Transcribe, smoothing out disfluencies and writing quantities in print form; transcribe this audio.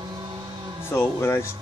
So when I